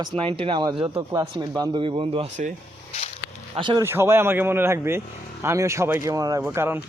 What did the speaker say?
Class 9-10-এ আমার যত classmate বান্ধবী বন্ধু আছে, আশা করি সবাই আমাকে মনে রাখবে, আমিও সবাইকে মনে রাখবো। কারণ।